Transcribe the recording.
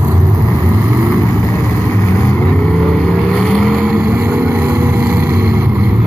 (no speech)